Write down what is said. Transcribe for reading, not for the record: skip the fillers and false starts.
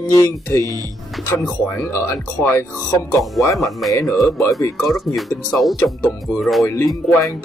Nhiên thì thanh khoản ở altcoin không còn quá mạnh mẽ nữa, bởi vì có rất nhiều tin xấu trong tuần vừa rồi liên quan.